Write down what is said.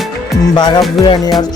বাঘা biryani আর।